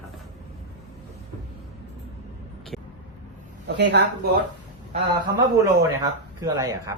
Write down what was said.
โอเคครับคุณโบ๊ทคำว่าบูโรเนี่ยครับคืออะไรอะครับ